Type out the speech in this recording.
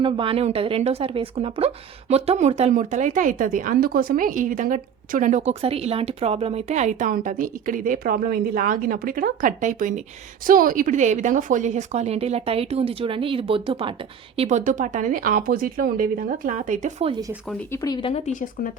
బాగానే ఉంటుంది, రెండోసారి వేసుకున్నప్పుడు మొత్తం ముడతలు ముడతలు అయితే అవుతుంది. అందుకోసమే ఈ విధంగా చూడండి, ఒక్కొక్కసారి ఇలాంటి ప్రాబ్లం అయితే అవుతూ ఉంటుంది. ఇక్కడ ఇదే ప్రాబ్లం అయింది, లాగినప్పుడు ఇక్కడ కట్ అయిపోయింది. సో ఇప్పుడు ఇది ఏ విధంగా ఫోల్డ్ చేసేసుకోవాలి అంటే ఇలా టైట్గా ఉంది చూడండి, ఇది బొద్దు పార్ట్. ఈ బొద్దు పార్ట్ అనేది ఆపోజిట్లో ఉండే విధంగా క్లాత్ అయితే ఫోల్డ్ చేసేసుకోండి. ఇప్పుడు ఈ విధంగా తీసేసుకున్న.